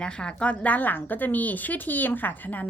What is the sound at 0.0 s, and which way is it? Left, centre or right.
A woman's voice, centre.